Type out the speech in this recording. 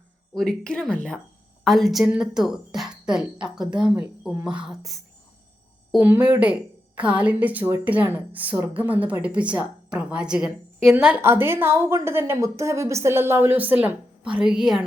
ഒരിക്കലുമല്ല. അൽ ജന്നത്തു തഹ്തൽ അഖ്ദാമിൽ ഉമ്മഹാത്ത്. ഉമ്മയുടെ കാലിന്റെ ചുവട്ടിലാണ് സ്വർഗമെന്ന് പഠിപ്പിച്ച പ്രവാചകൻ. എന്നാൽ അതേ നാവ് കൊണ്ട് തന്നെ മുത്ത് ഹബീബ് സല്ലല്ലാഹു അലൈഹി വസല്ലം പറയുകയാണ്.